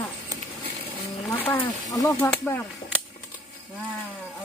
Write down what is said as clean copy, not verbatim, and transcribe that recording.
Napas, Allahu Akbar. Nah.